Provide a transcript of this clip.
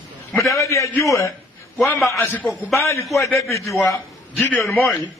Mudavadi ajue kwamba asipokubali kuwa deputy wa Gideon Moi.